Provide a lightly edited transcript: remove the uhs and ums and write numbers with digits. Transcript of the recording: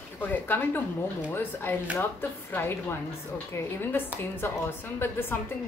Okay, coming to momos, I love the fried ones. Okay, even the steams are awesome, but there's something